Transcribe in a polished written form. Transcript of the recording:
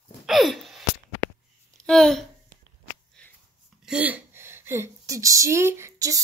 Did she just